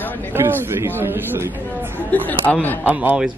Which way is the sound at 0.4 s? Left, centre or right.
Right.